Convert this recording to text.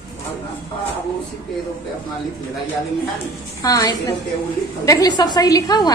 था, अब उसी पे पे अपना लिख लेगा, याद में है। हाँ, इसमें देख ली सब सही लिखा हुआ।